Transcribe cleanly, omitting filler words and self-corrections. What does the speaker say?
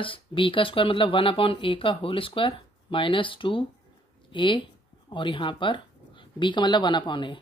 B का square मतलब 1 upon ए का whole square minus 2a और यहाँ पर बी का मतलब 1 अपॉन ए।